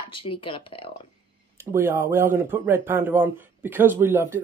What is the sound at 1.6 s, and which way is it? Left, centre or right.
Speech, centre.